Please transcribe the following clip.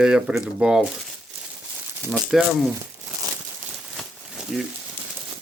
Я придбав на Тему. І